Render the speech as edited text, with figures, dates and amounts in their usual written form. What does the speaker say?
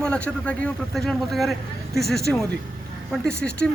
मग लक्षात येतं की मग प्रत्येकजण बोलतो की अरे, ती सिस्टीम होती, पण ती सिस्टीम.